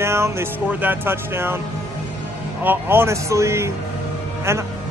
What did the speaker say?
Down, they scored that touchdown. Honestly, and